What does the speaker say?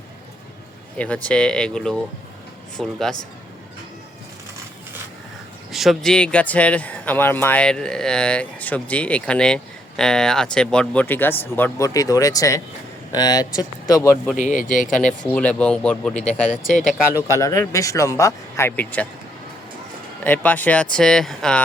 এ হচ্ছে এগুলো ফুল গাছ। সবজি গাছের আমার মায়ের সবজি এখানে আছে বটবটি গাছ, বটবটি ধরেছে, ছোট্ট বটবটি। এই যে এখানে ফুল এবং বটবটি দেখা যাচ্ছে। এটা কালো কালারের, বেশ লম্বা হাইব্রিড জাত। এর পাশে আছে।